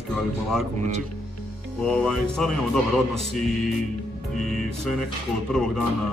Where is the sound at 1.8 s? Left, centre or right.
Centre.